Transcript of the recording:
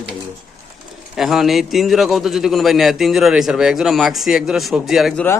এখন এই তিন জোড়া কবুতর যদি কোনো ভাই নেয়, তিন জোড়া রেসার ভাই, এক জোড়া মাক্সি, এক জোড়া সবজি, আরেক জোড়া।